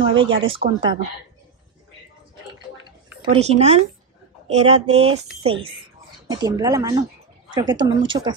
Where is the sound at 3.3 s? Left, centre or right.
Right.